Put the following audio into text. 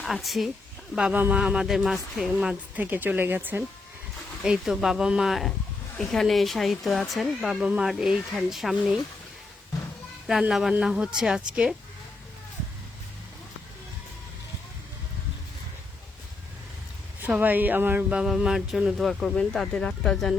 আছি। বাবা মা আমাদের মাঝ থেকে চলে গেছেন। এই তো বাবা মা এখানে শায়িত আছেন। বাবা মার এইখান সামনেই রান্না বান্না হচ্ছে আজকে। সবাই আমার বাবা মার জন্য দোয়া করবেন, তাদের আত্মা যেন।